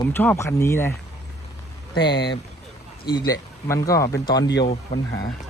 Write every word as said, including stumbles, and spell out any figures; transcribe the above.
ผมชอบคันนี้นะ แต่ อีกแหละ มันก็เป็นตอนเดียวปัญหา